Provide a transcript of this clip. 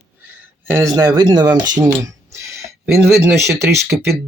Я не знаю, видно вам чи ні. Він видно, що трішки.